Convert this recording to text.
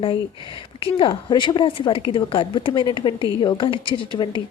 ముఖ్యంగా వృషభ రాశి వారికి ఇది ఒక అద్భుతమైనటువంటి యోగాలు ఇచ్చేటటువంటి.